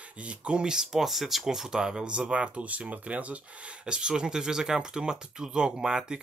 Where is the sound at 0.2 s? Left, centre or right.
Right.